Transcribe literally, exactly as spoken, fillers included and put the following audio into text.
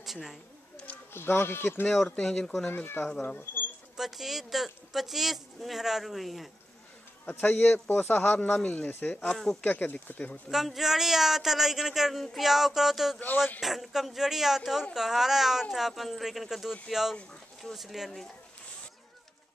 कुछ नहीं। तो गांव की कितने औरतें हैं जिनको नहीं मिलता है बराबर? पच्चीस पच्चीस मेहरारू हुई हैं। अच्छा, ये पोषाहार ना मिलने से आपको क्या क्या दिक्कतें होती हैं? कमजोरी आवत है, लड़कन के पियाओ करो तो कमजोरी आवत है और कहारा आवत है, अपन लड़कन का दूध पियाओ चूस ले ली।